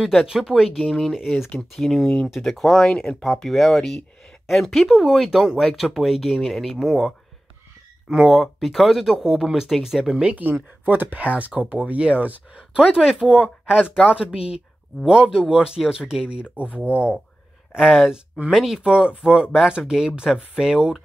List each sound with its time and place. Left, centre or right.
0.1 s speech: centre
6.8 s speech: centre
10.3 s speech: right
11.1 s speech: right
12.7 s speech: right
16.7 s speech: right
17.7 s speech: centre
18.8 s speech: right